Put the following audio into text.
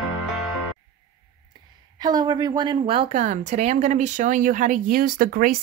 Hello everyone and welcome. Today I'm going to be showing you how to use the Grace